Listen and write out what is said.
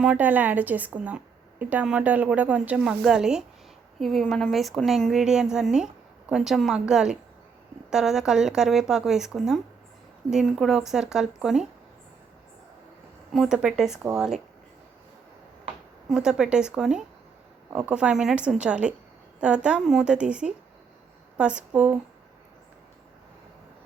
టమోటాలు యాడ్ చేసుకుందాం. ఈ టమోటాలు కూడా కొంచెం మగ్గాలి. ఇవి మనం వేసుకున్న ఇంగ్రీడియంట్స్ అన్నీ కొంచెం మగ్గాలి. తర్వాత కరివేపాకు వేసుకుందాం. దీన్ని కూడా ఒకసారి కలుపుకొని మూత పెట్టేసుకోవాలి. మూత పెట్టేసుకొని ఒక 5 మినిట్స్ ఉంచాలి. తర్వాత మూత తీసి పసుపు.